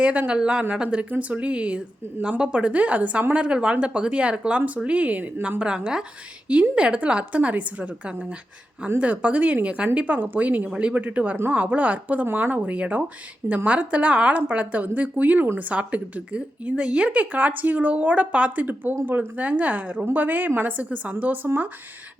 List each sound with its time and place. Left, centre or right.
0.0 s speech: right
5.4 s a woman's voice: right
12.5 s speech: right
18.6 s speech: right
21.4 s speech: right